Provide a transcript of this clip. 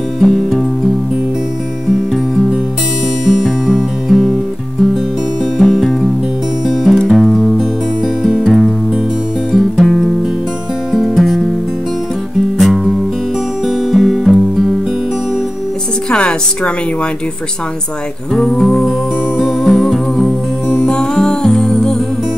This is the kind of strumming you want to do for songs like, Oh, my love.